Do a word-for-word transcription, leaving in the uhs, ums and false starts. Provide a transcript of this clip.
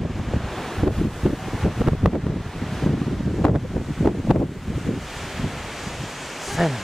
Sen.